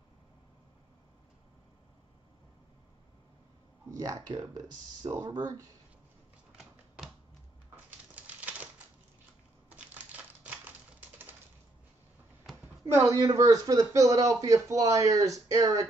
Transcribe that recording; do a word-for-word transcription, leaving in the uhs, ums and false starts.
Jakob Silfverberg. Metal Universe for the Philadelphia Flyers, Eric